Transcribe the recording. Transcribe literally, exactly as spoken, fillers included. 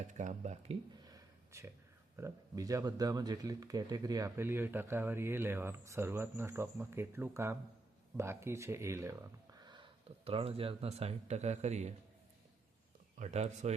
જ કામ બાકી છે, બરાબર? બીજા બધામાં જેટલી કેટેગરી આપેલી હોય ટકાવારી એ લેવાનું, શરૂઆતના સ્ટોકમાં કેટલું કામ બાકી છે એ લેવાનું. તો ત્રણ હજારના સાઠ ટકા કરીએ, અઢારસો.